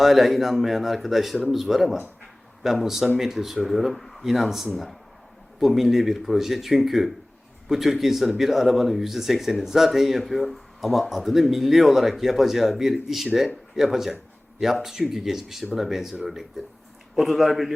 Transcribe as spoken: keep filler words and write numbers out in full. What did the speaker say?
Hala inanmayan arkadaşlarımız var ama ben bunu samimiyetle söylüyorum, inansınlar. Bu milli bir proje çünkü bu Türk insanı bir arabanın yüzde seksenini zaten yapıyor ama adını milli olarak yapacağı bir işi de yapacak. Yaptı çünkü geçmişte buna benzer örnekleri. Otolar Birliği.